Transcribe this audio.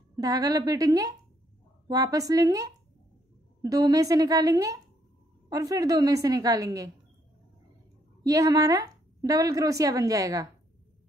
धागा लपेटेंगे, वापस लेंगे, दो में से निकालेंगे और फिर दो में से निकालेंगे। ये हमारा डबल क्रोशिया बन जाएगा।